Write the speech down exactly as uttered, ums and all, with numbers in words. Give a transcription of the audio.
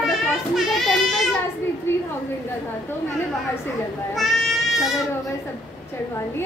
Costly था, temper glass भी three thousand का था, तो मैंने बाहर से लगवाया, कवर ववर सब चढ़वा लिया।